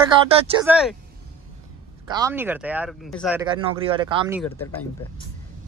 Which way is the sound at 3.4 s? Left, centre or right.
Centre.